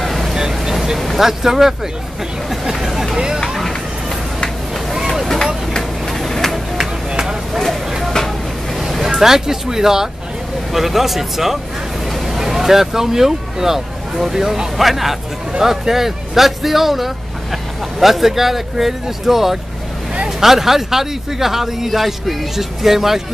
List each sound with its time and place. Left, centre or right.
0.0 s vehicle: centre
0.3 s vehicle: centre
0.9 s vehicle: centre
1.2 s speech: centre
3.4 s a sound: centre
5.2 s vehicle: centre
6.8 s music: right
8.7 s a sound: centre
9.0 s speech: centre